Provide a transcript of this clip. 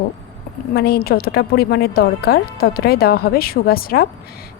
মানে যতটা পরিমাণে দরকার ততটাই দেওয়া হবে সুগার সিরাপ।